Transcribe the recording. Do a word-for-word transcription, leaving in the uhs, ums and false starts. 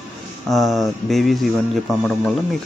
Babies ఇవన్నీ చెప్పి అమ్మడం వల్ల మీకు.